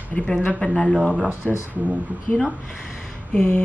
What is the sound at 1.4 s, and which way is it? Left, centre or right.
Speech, centre.